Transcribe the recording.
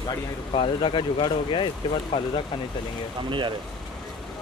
फालूदा का जुगाड़ हो गया है, इसके बाद फालूदा खाने चलेंगे। सामने जा रहे हैं।